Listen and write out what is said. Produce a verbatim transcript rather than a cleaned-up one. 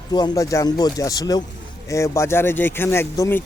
একটু আমরা জানবো যে আসলেও বাজারে যেখানে একদমই।